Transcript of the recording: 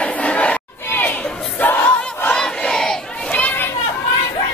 Stop funding!